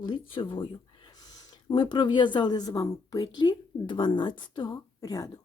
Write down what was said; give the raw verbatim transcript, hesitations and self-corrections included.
Лицьовою. Ми пров'язали з вами петлі дванадцятого ряду.